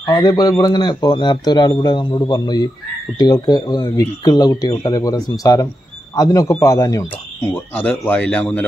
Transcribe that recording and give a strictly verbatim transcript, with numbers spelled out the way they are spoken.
അതേപോലെ ഇവിടെ ഇങ്ങനെ ഇപ്പോൾ നേരത്തെ ഒരാൾ ഇവിടെ നമ്മളോട് പറഞ്ഞു, ഈ കുട്ടികൾക്ക് വിക്കുള്ള കുട്ടികൾക്ക് അതേപോലെ സംസാരം അതിനൊക്കെ പ്രാധാന്യമുണ്ടോ? ഉവ്വ്. അത് വായില്ലാങ്കുന്നിലെ.